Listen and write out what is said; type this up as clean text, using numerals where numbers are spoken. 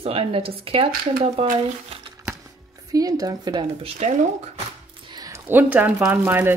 So ein nettes Kärtchen dabei. Vielen Dank für deine Bestellung. Und dann waren meine